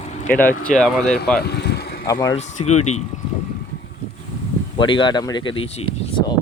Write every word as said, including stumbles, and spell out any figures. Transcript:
এটা হচ্ছে আমাদের আমার সিকিউরিটি বডিগার্ড আমি রেখে দিয়েছি সব।